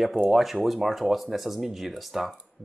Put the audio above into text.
Apple Watch ou smartwatch nessas medidas, tá?